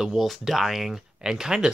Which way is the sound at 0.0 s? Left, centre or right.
Centre.